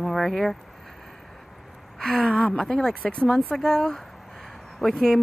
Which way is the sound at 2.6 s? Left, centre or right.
Centre.